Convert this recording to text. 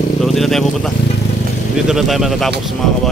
So hindi na tayo pupunta. Dito na tayo matatapos, mga kabayan.